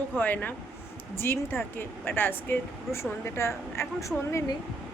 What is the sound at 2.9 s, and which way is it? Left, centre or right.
A woman's voice, left.